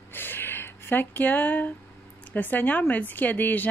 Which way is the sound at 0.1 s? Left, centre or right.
Left.